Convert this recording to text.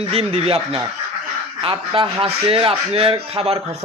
ডিম দিবি আপনার। 8টা হাঁসের আপনার খাবার খরচা।